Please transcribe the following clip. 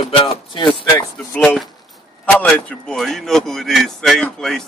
About 10 stacks to blow. Holla at your boy. You know who it is. Same place.